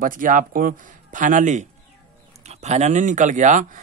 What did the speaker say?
बच गया आपको फाइनली निकल गया।